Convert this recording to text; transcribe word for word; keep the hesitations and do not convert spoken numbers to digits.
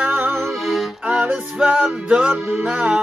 Alles war dort.